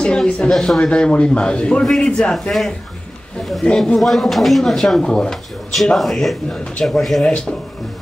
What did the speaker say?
Adesso vedremo l'immagine. Polverizzate, eh? E qualcuna c'è ancora. Ce l'ho, c'è qualche resto.